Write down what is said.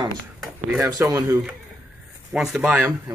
We have someone who wants to buy them.